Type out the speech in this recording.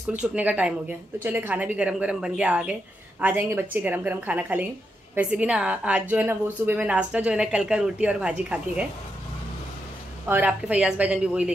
School छूटने का time हो गया। तो चले खाना भी गरम गरम बन गया, आ गए, आ जाएंगे बच्चे, गरम गरम खाना खा लेंगे। वैसे भी ना आज जो है ना वो सुबह में नाश्ता जो है ना कल का रोटी और भाजी खा के गए, और आपके फैयाज़ भाईजान भी वही।